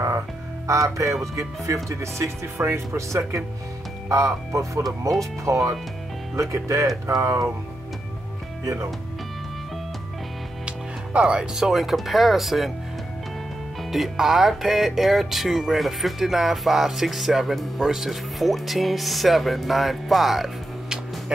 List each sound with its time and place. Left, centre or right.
0.7 s speech: right
11.1 s speech: centre
11.5 s speech: centre
13.8 s speech: centre